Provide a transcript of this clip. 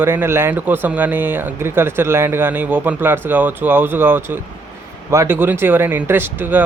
ఎవరైనా ల్యాండ్ కోసం కానీ, అగ్రికల్చర్ ల్యాండ్ కానీ, ఓపెన్ ప్లాట్స్ కావచ్చు, హౌస్ కావచ్చు, వాటి గురించి ఎవరైనా ఇంట్రెస్ట్గా.